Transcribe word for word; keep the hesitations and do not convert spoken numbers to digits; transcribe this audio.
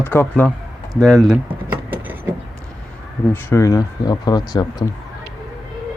Matkapla deldim. Bakın şöyle bir aparat yaptım.